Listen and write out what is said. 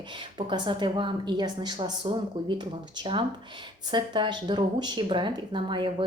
Показати вам, і я знайшла сумку від Longchamp. Це теж дорогущий бренд, і вона має